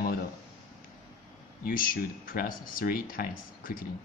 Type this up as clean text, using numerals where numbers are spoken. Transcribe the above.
Model, you should press 3 times quickly.